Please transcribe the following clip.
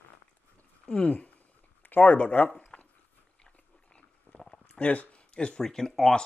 Sorry about that. This is freaking awesome.